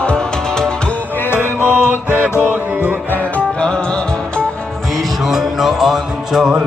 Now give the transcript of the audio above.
বুকের মধ্যে বন্ধু একটা শূন্য অঞ্চল।